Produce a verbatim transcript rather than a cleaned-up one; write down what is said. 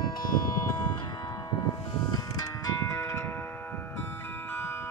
(no speech)